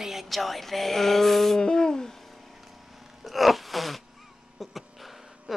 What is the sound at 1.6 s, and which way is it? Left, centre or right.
Speech, centre.